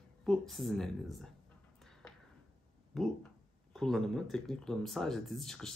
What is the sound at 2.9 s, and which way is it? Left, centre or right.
Speech, centre.